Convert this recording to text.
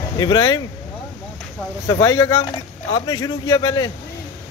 इब्राहिम, सफाई का काम आपने शुरू किया पहले?